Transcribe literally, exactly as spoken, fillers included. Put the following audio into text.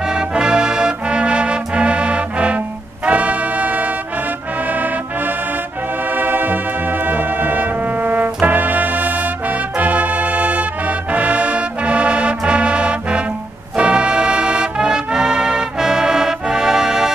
(no speech)